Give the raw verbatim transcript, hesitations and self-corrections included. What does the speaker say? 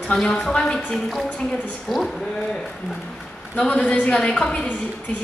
저녁 소갈비찜 꼭 챙겨 드시고 음, 너무 늦은 시간에 커피 드시, 드시.